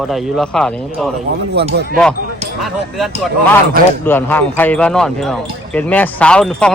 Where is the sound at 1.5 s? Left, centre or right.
Right.